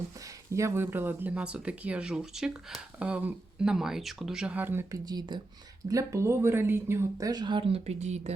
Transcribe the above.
Я вибрала для нас отакий ажурчик, на маєчку дуже гарно підійде. Для пуловера літнього теж гарно підійде.